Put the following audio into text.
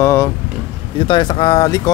Dito tayo sa Kalikot.